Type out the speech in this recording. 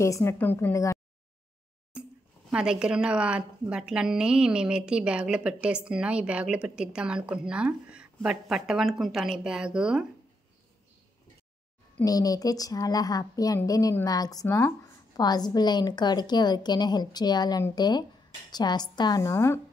చేసినట్టు ఉంటుంది. కానీ మా దగ్గర ఉన్న బట్టలన్నీ మేమైతే ఈ బ్యాగ్లో పెట్టేస్తున్నాం. ఈ బ్యాగ్లో పెట్టిద్దాం అనుకుంటున్నా, బట్ పట్టవనుకుంటాను ఈ బ్యాగు. నేనైతే చాలా హ్యాపీ అండి. నేను మ్యాక్సిమం పాసిబుల్ అయిన కాడికి ఎవరికైనా హెల్ప్ చేయాలంటే చేస్తాను.